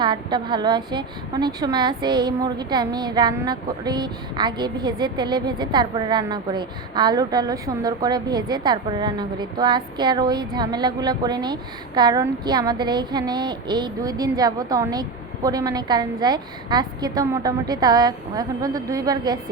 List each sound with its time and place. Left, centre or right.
0.0 s a woman's voice: centre